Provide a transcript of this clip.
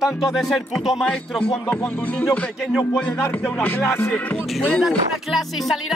Tanto de ser puto maestro cuando un niño pequeño puede darte una clase. Puede darte una clase y salir.